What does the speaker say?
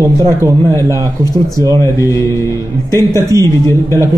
Con la costruzione di i tentativi della